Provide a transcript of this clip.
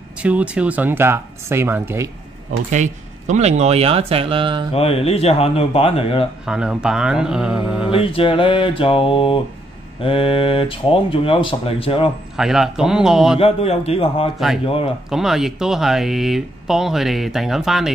超超筍價4萬幾，OK。咁另外有一隻啦，係呢隻限量版嚟㗎啦。限量版。呢隻咧就廠仲有十零隻咯。係啦，咁我而家都有幾個客訂咗啦。咁啊，亦都係幫佢哋訂緊翻嚟。